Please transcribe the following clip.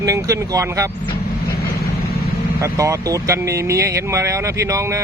หนึ่งขึ้นก่อนครับ ถ้าต่อตูดกันนี่มีให้เห็นมาแล้วนะพี่น้องนะ